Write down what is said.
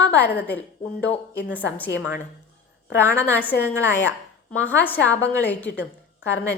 മഹാഭാരതത്തിൽ ഉണ്ടോ എന്ന് സംശയമാണ്. പ്രാണനാശകങ്ങളായ മഹാശാപങ്ങളേറ്റിട്ടും കർണൻ.